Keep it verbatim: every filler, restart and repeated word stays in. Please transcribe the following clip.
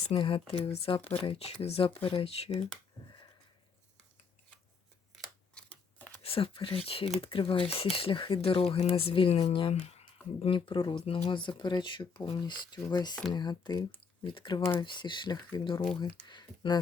Негатив, заперечую, заперечую. Заперечую, відкриваю всі шляхи дороги на звільнення Дніпрорудного, заперечую повністю весь негатив, відкриваю всі шляхи дороги на